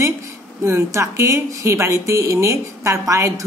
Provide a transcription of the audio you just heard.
তাকে সেই বাড়িতে এনে তার পায়ের।